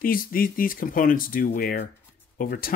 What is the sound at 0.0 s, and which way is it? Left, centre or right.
Speech, left.